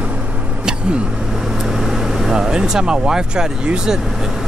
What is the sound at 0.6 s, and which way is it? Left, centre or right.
Vehicle, centre.